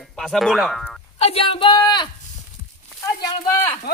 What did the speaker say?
પાછા બોલાવો. આ જાણબા, આ જાણબા.